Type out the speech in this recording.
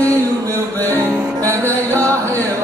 Meu bem, é melhor.